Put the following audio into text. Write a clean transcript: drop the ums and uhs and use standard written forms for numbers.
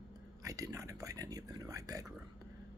I did not invite any of them to my bedroom.